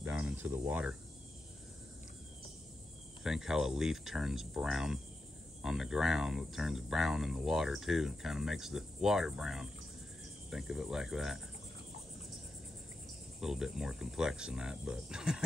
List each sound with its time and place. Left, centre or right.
0.0 s cricket: centre
3.3 s speech: centre
13.4 s speech: centre